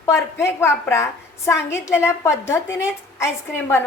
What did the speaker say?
Perfect वापरा, सांगितलेल्या पद्धतीनेच आईस्क्रीम बनवा.